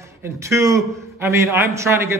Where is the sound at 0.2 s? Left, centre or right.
Centre.